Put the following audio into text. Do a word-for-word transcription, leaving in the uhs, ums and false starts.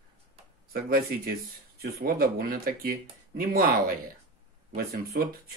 Согласитесь, число довольно-таки немалое. восемьсот.